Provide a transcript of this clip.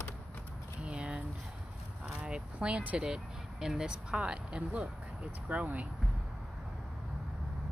And I planted it in this pot, and look, it's growing.